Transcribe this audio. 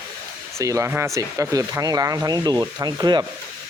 450 ก็คือทั้งล้างทั้งดูดทั้งเคลือบ